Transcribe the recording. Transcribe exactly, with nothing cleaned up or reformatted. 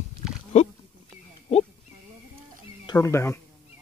Oop. Oop. Turtle down.